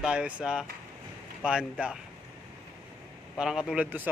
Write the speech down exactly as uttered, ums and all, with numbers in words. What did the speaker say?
Tayo sa Panda. Parang katulad to sa